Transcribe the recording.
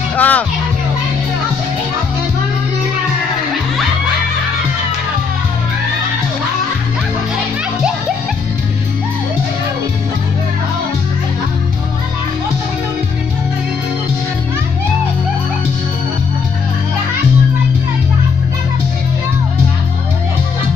Ah.